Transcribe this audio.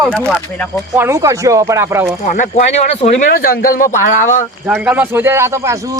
નાખો, નાખો. કોનું કરશું હવે પણ આપણે હવે? મને કોઈ નહીં, મને છોડી મેલો જંગલમાં પાર આવે. જંગલમાં શોધે આ તો પાછું.